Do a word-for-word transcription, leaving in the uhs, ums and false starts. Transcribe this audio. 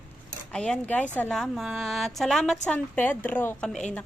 Ayan guys, salamat. Salamat San Pedro. Kami ay